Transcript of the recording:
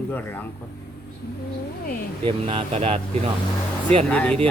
ย้อนหลังก่อน โอ้ย เต็มหน้ากระดาษพี่น้องเสี้ยนอีหลีเดิ